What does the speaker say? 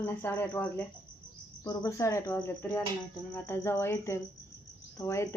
नाही, 8:30 वाजल्या, बरोबर 8:30 वाजल्या तरी आले नाही. तर मग आता जेव्हा येतील तेव्हा येते.